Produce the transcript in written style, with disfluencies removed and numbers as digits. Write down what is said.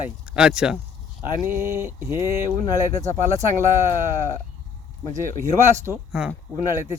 अच्छा. आणि हे उन्हाळ्यात त्याचा पाला चांगला म्हणजे हिरवा असतो. उन्हाळ्यात.